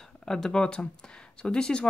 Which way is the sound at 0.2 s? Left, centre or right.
Centre.